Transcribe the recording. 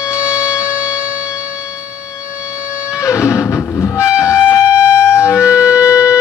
(no speech)